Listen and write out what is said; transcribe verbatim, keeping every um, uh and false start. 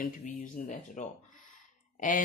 To be using that at all. And